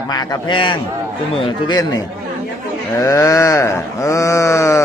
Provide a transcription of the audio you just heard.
หมากกะแพง ซุมื้อซุเว็นนี่ เออ เอ